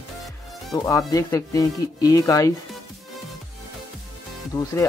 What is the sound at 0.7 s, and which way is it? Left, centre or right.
Speech, centre.